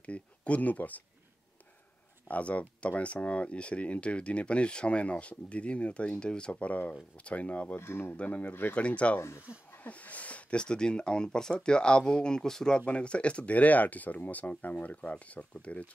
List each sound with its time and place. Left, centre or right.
0.0 s speech: left
2.2 s speech: left
7.7 s speech: left
8.3 s speech: left
8.7 s speech: left
12.7 s speech: left